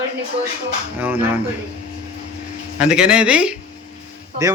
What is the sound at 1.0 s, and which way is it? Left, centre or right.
Speech, centre.